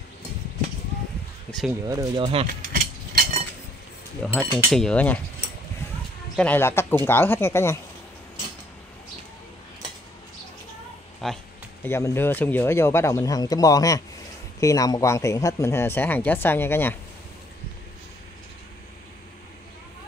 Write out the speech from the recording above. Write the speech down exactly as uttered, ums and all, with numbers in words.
Xương giữa đưa vô ha, vô hết những xương giữa nha. Cái này là cắt cùng cỡ hết nha cả nhà. Rồi bây giờ mình đưa xương giữa vô, bắt đầu mình hằn chấm bon ha. Khi nào mà hoàn thiện hết mình sẽ hằn chết sau nha cả nhà.